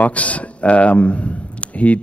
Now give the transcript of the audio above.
He